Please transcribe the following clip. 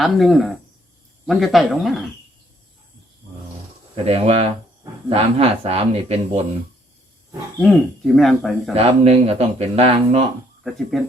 31น่ะ มันจะไต่ลงมา อ๋อแสดงว่า353นี่เป็นบน ที่แม่นไปจังซั่น 31ก็ต้องเป็นล่างเนาะ ก็สิเป็น